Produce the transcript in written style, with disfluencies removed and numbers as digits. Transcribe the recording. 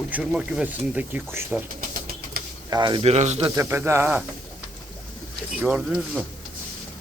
Uçurma kümesindeki kuşlar. Yani biraz da tepede ha. Gördünüz mü?